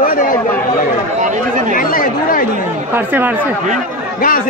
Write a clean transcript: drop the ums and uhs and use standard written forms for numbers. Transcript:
পারছে, পারছে।